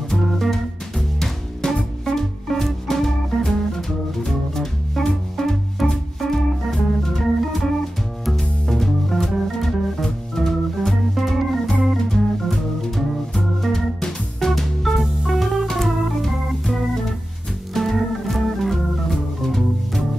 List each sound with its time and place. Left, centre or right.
0.1 s music: centre
6.5 s organ: centre
8.4 s music: centre
10.3 s organ: centre
13.9 s music: centre
15.0 s organ: centre